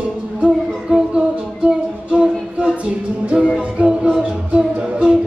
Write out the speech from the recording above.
Go, go, go, go, go, go, go, go, go, go, go.